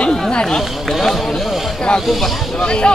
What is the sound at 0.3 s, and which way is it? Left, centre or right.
Speech, left.